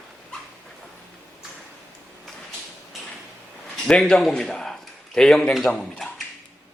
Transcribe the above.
냉장고입니다. 대형 냉장고입니다.